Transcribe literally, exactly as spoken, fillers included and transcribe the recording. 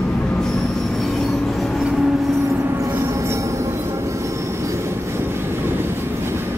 (no speech)